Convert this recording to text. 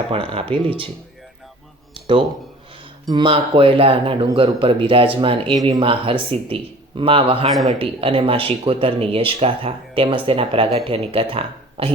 પણ આપેલી છે. તો માં કોયલાના ડુંગર ઉપર બિરાજમાન એવી માં હરસિદ્ધિ, માં વહાણવટી અને માં શિકોતરની યશગાથા તેમજ તેના પ્રાગટ્યની કથા અહીં.